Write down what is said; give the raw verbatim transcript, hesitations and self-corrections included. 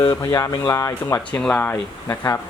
อพญาเมงรายจังหวัดเชียงรายนะครับ